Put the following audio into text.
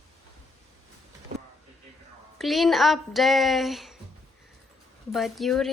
Clean up day. But Yuri.